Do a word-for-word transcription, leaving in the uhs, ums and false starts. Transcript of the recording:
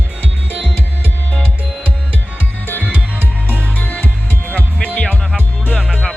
นะครับเม็ดเดียวนะครับรู้เรื่องนะครับ